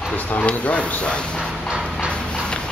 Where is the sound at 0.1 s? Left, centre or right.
Left.